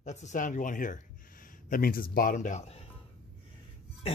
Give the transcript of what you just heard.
That's the sound you want to hear. That means it's bottomed out.